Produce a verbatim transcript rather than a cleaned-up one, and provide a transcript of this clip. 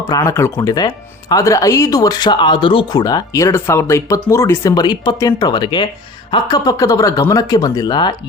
ಪ್ರಾಣ ಕಳ್ಕೊಂಡಿದೆ. ಆದರೆ ಐದು ವರ್ಷ ಆದರೂ ಕೂಡ ಎರಡು ಸಾವಿರದ ಇಪ್ಪತ್ತ್ಮೂರು ಡಿಸೆಂಬರ್ ಇಪ್ಪತ್ತೆಂಟರವರೆಗೆ ಅಕ್ಕಪಕ್ಕದವರ ಗಮನಕ್ಕೆ ಬಂದಿಲ್ಲ.